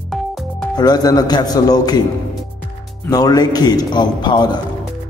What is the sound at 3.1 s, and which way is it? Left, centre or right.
A man's voice, centre.